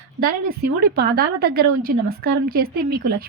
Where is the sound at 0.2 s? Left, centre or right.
Right.